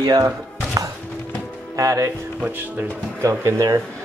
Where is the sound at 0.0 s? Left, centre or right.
Right.